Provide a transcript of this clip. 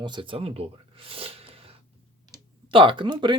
Ну, добре. Так, ну, в